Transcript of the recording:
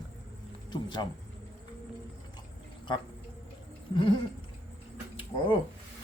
ชุ่มฉ่ำ ຄັກ ໂອ້.